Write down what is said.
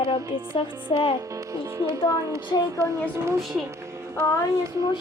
Robię, co chcę. Nikt mnie do niczego nie zmusi. O, nie zmusi.